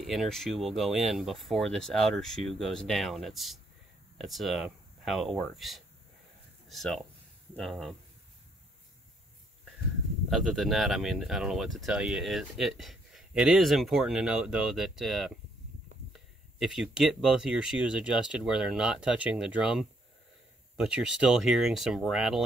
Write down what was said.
Inner shoe will go in before this outer shoe goes down. That's how it works. So other than that, I mean, I don't know what to tell you. It is important to note, though, that if you get both of your shoes adjusted where they're not touching the drum, but you're still hearing some rattling,